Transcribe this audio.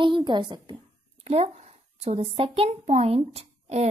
नहीं कर सकते। Clear? So the second point.